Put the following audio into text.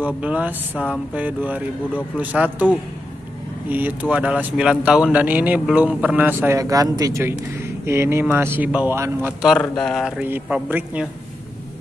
Sampai 2021. Itu adalah 9 tahun dan ini belum pernah saya ganti cuy. Ini masih bawaan motor dari pabriknya.